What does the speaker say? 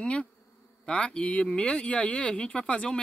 Tá? E aí a gente vai fazer o